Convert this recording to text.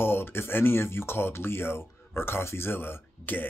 If any of you called Leo or CoffeeZilla gay.